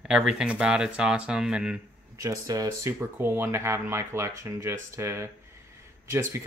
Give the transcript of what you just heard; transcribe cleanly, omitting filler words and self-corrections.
Everything about it's awesome, and just a super cool one to have in my collection just because.